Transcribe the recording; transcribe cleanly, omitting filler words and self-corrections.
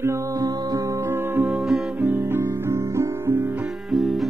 Lo.